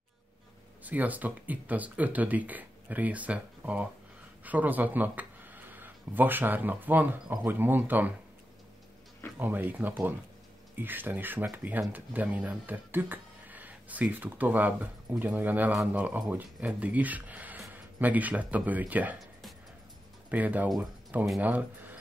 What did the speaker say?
Sziasztok! Itt az ötödik része a sorozatnak. Vasárnap van, ahogy mondtam, amelyik napon Isten is megpihent, de mi nem tettük. Szívtuk tovább ugyanolyan elánnal, ahogy eddig is. Meg is lett a böjtje. Például Tominál.